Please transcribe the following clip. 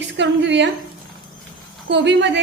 Mix करून घेऊया. कोबीमध्ये.